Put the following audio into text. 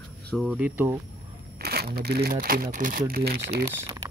So dito, ang nabili natin na concealed hinge is